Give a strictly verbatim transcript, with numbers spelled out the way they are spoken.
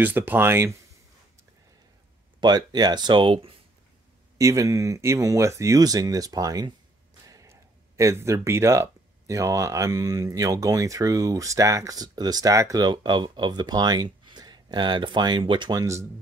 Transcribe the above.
Use the pine. But yeah, so even even with using this pine, it, they're beat up. You know, I'm, you know, going through stacks, the stacks of, of, of the pine uh, to find which ones.